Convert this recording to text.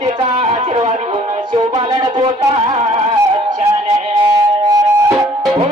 आशीर्वाद घेऊन शिवबा लढत होता छान.